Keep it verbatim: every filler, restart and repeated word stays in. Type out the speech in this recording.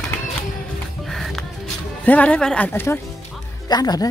Thế vào đây, vào đây, à, à, thôi. Ăn vào đây.